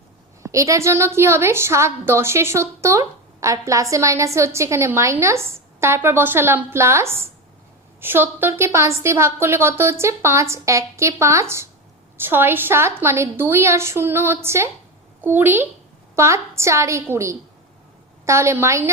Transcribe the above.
এটার জন্য কি হবে? 7 10-এ 70, আর প্লাসে মাইনাসে হচ্ছে এখানে মাইনাস, তারপর বসালাম প্লাস। 70কে 5 দিয়ে ভাগ করলে কত হচ্ছে? 5 1-কে 5, 6 7, মানে 2 আর 0 হচ্ছে 20, 5 4-এ 20, তাহলে মাইনাস।